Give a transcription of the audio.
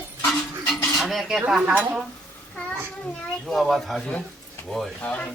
હવે કે કા હારું. જો આ વાત સાચી હોય.